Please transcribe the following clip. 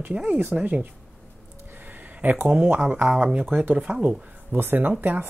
E é isso, né, gente? É como a minha corretora falou. Você não tem